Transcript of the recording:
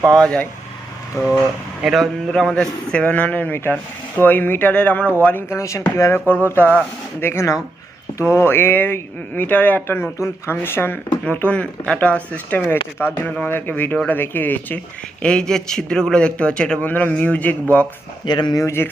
পাওয়া যায়। তো এটা বন্ধুরা আমাদের 700 মিটার। তো এই মিটারের আমরা ওয়ারিং কানেকশান কীভাবে করব তা দেখে নাও। তো এই মিটারে একটা নতুন ফাংশান, নতুন একটা সিস্টেম রয়েছে, তার জন্য তোমাদেরকে ভিডিওটা দেখিয়ে দিচ্ছি। এই যে ছিদ্রগুলো দেখতে পাচ্ছি, এটা বন্ধুরা মিউজিক বক্স, যেটা মিউজিক।